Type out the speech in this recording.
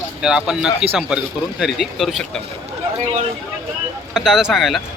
तर आपण नक्की संपर्क करून खरेदी करू शकता मित्रांनो. दादा सांगायला?